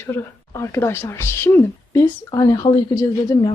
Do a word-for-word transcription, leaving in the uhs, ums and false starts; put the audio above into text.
Arkadaşlar şimdi biz hani halı yıkayacağız dedim ya.